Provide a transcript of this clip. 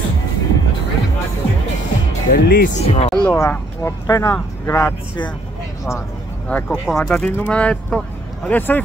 Bellissimo. Allora, ho appena, grazie. Ah, ecco qua, mi ha dato il numeretto. Adesso vi